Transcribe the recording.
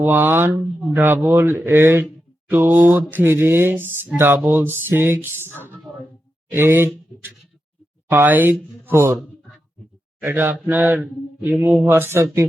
1882366 854। এটা আপনার imo, WhatsApp.